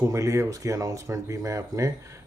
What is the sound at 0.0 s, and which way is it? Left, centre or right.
Speech, right.